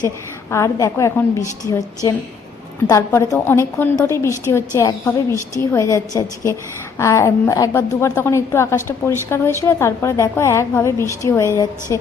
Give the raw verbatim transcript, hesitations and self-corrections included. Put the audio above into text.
আর দেখো এখন বৃষ্টি হচ্ছে। তারপরে তো অনেকক্ষণ ধরেই বৃষ্টি হচ্ছে, একভাবে বৃষ্টি হয়ে যাচ্ছে আজকে। আর একবার দুবার তখন একটু আকাশটা পরিষ্কার হয়েছিল, তারপরে দেখো একভাবে বৃষ্টি হয়ে যাচ্ছে।